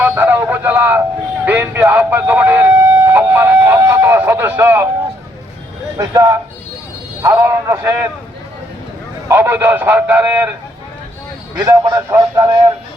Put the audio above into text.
থানা উপজেলা বিএনপি আহ্বায়ক কমিটির সম্মানিত অন্যতম সদস্য মিস্টার হারুন রশিদ অবৈধ সরকারের, বিনাপনের সরকারের।